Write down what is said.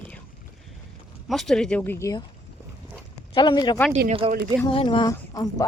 મસ્ત રીતે ઉગી ગયો. ચાલો મિત્રો, કન્ટિન્યુ કરો. ઓલી ભેહું હોય ને આમ.